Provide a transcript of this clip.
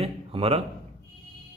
हमारा।